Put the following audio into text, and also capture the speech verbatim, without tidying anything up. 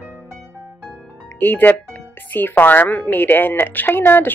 A D I P Sea Farm, made in China.